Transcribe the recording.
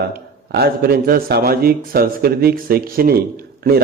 आजपर्यंतचा सामाजिक, सांस्कृतिक, शैक्षणिक आणि